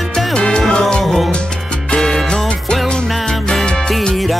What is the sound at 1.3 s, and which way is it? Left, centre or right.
Salsa music, centre.